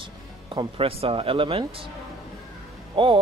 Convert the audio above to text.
compressor element, or